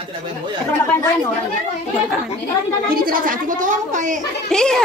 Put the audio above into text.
Ini tidak cantik betul, Pak. Iya.